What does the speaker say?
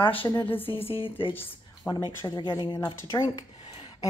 Washing it is easy. They just want to make sure they're getting enough to drink.